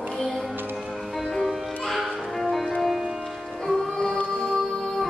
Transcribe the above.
Again. Ooh.